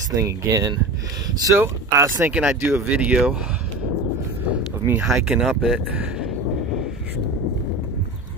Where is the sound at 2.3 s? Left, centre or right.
Centre.